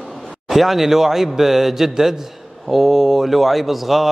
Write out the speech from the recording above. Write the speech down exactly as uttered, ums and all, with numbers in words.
يعني لواعيب جدد ولواعيب صغار.